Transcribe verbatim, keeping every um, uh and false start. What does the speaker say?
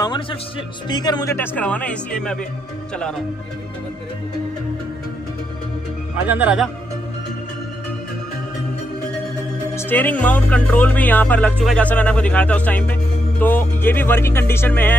नहीं, सिर्फ स्पीकर मुझे टेस्ट करवाना है, इसलिए मैं अभी चला रहा हूँ। आजा अंदर आजा। Steering mount control भी यहाँ पर लग चुका है, जैसा मैंने आपको दिखाया था उस टाइम पे, तो ये भी वर्किंग कंडीशन में है।